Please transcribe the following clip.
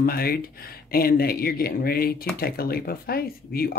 Mode, and that you're getting ready to take a leap of faith. You